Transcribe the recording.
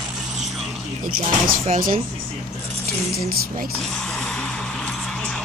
The guy's frozen. Turns into spikes.